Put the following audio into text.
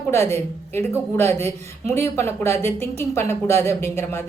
கூடாது, எடுக்கக்கூடாது, முடிவு பண்ணக்கூடாது, திங்கிங் பண்ணக்கூடாது அப்படிங்கிற மாதிரி.